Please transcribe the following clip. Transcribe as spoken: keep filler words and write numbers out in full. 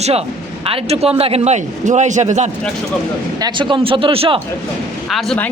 আর একটু কম রাখেন ভাই, জোড়া হিসাবে যান। একশো কম যাবে। একশো কম, সতেরোশো। আর যদি।